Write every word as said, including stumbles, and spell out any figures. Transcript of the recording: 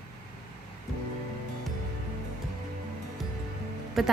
இப்போ.